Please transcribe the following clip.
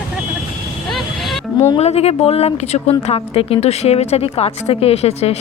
মঙ্গলা থেকে বললাম কিছুক্ষণ থাকতে, কিন্তু সে বেচারি কাছ থেকে এসেছে।